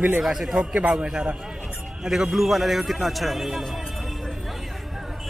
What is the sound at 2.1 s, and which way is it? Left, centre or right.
Speech, centre.